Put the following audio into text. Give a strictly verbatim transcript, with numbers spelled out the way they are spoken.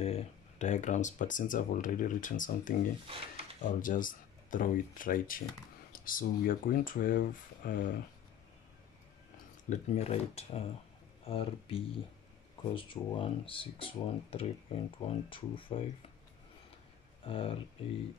Diagrams, but since I've already written something here, I'll just throw it right here. So we are going to have, uh, let me write uh, R B equals to one six one three point one two five, R A.